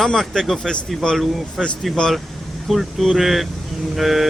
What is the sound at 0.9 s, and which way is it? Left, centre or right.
Speech, centre.